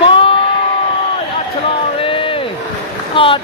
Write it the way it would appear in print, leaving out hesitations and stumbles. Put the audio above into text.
អត់ឆ្លងទេអត់។